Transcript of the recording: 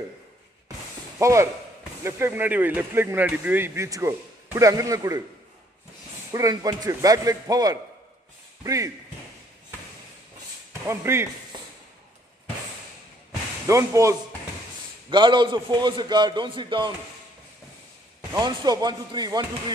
Power. Left leg முன்னாடி வை, left leg முன்னாடி இப்படி வை, இப்படி வச்சுக்கோ. கொடு, அங்கிருந்து கொடு, கொடு ரெண்டு punch. Back leg power. Breathe. One, breathe. Don't pause. Guard also, focus the guard. Don't sit down. Non-stop. 1, 2, 3, 1, 2, 3.